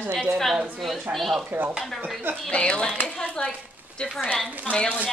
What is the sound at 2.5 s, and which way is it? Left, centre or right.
Speech, left.